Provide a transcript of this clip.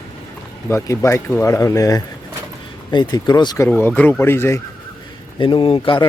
બાકી બાઇકવાળાને અહીંથી ક્રોસ કરવું અઘરું પડી જાય. એનું કારણ.